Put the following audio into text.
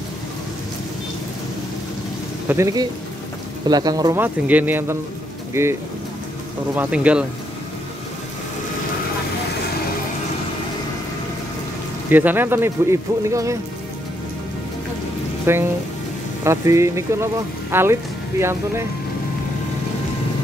Berarti niki belakang rumah dinggeni enten nggih rumah tinggal. Biasanya enten ibu-ibu niku nggih. Sing radi niku napa alit piyantune.